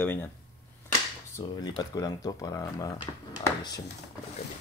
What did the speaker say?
Gawin yan. So, lipat ko lang to para maayos yung pagkabit.